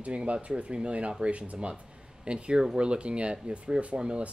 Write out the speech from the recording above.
Doing about 2 or 3 million operations a month. And here we're looking at 3 or 4 milliseconds.